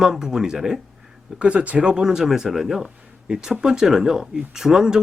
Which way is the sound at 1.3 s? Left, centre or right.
Right.